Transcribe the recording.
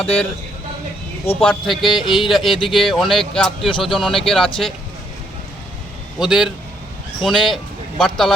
আমাদের ওপার থেকে এদিকে অনেক আত্মীয় স্বজন অনেকের আছে, ওদের ফোনে বার্তালাপ।